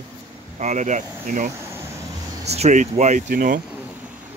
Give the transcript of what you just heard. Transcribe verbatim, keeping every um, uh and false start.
All of that, you know. Straight white, you know.